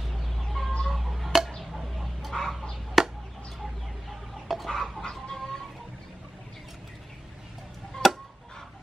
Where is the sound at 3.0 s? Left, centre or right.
Centre.